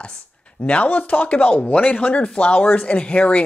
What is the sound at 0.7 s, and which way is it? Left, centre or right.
A woman's voice, left.